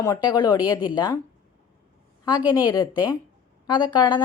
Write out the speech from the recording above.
ಮೊಟ್ಟೆಗಳು ಒಡೆಯೋದಿಲ್ಲ, ಹಾಗೆಯೇ ಇರುತ್ತೆ. ಆದ ಕಾರಣ.